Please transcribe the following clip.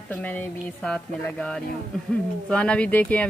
तो मैंने भी साथ में लगा रही हूँ। सुहाना भी देखे।